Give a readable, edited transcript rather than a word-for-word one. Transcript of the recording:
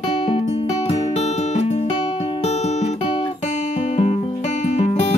(no speech)